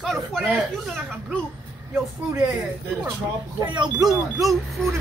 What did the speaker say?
Go to 40 ass. You look like a blue, your fruit ass. They the tropical. Your blue fruity.